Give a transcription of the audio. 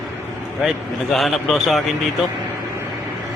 Right, may naghahanap daw sa akin dito.